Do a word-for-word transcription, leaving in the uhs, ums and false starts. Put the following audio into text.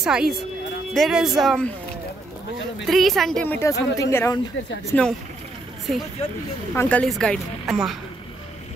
Size. There is um, three centimeters something around snow. See, uncle is guiding. Amma.